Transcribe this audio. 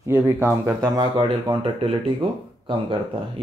ये भी काम करता है, मायोकार्डियल कॉन्ट्रैक्टिलिटी को कम करता है।